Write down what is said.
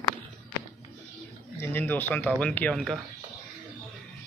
जिन जिन दोस्तों ने तावन किया उनका।